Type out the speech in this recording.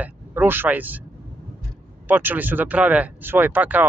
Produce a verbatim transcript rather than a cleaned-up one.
Rušvajz. Počeli su da prave svoj pakao.